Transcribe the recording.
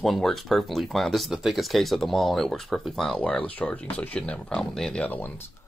One works perfectly fine. This is the thickest case of them all, and it works perfectly fine with wireless charging, so you shouldn't have a problem with any of the other ones.